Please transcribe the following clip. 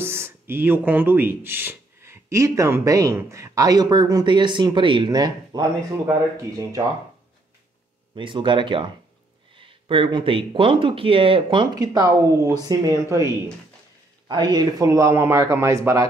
E o conduíte. E também, aí eu perguntei assim pra ele, né? Lá nesse lugar aqui, gente, ó. Nesse lugar aqui, ó. Perguntei, quanto que tá o cimento aí? Aí ele falou lá uma marca mais baratinha.